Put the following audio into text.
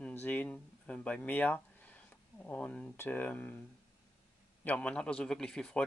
Seen, bei Meer. Und ja, man hat also wirklich viel Freude.